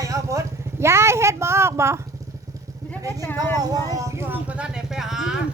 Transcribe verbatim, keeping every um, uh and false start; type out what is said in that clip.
เอาเบิด ยายเฮ็ดบ่ออกบ่ ได้ยินเขาบอกว่าออกอยู่ห่างประทันได้ไปหา